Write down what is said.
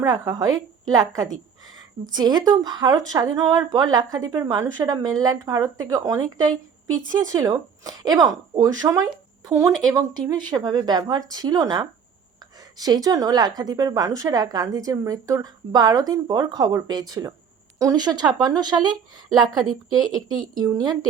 রাখা হয় লাক্ষাদ্বীপ। যেহেতু ভারত স্বাধীন হওয়ার পর লাক্ষাদ্বীপের মানুষেরা মেনল্যান্ড ভারত থেকে অনেকটাই পিছিয়ে ছিল এবং ওই সময় ফোন এবং টিভির সেভাবে ব্যবহার ছিল না, সেই জন্য লাক্ষাদ্বীপের মানুষেরা গান্ধীজির মৃত্যুর 12 দিন পর খবর পেয়েছিল। 1956 সালে লাক্ষাদ্বীপকে একটি ইউনিয়ন।